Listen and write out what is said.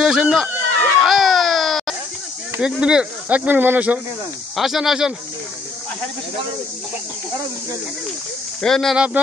আসেন না। এক মিনিট, এক মিনিট মানুষ আসেন, আসেন। এই নেন আপনার।